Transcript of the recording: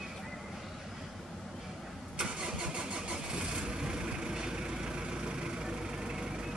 (no speech)